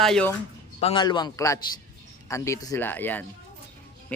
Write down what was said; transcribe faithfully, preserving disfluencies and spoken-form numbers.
Yung pangalawang clutch. Andito sila, ayan.